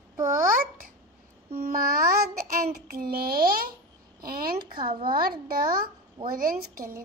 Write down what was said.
Put mud and clay and cover the wooden skeleton.